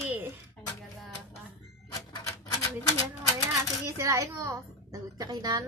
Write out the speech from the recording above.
Ang gala ka. Bilihan mo. Ayan. Sige, sirain mo. Lagot ka kay nanay.